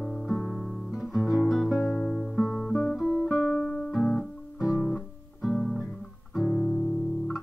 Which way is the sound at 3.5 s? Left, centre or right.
Centre.